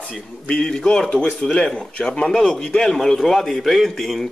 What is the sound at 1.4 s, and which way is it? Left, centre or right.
A man's voice, left.